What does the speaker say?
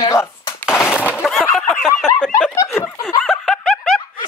Glas.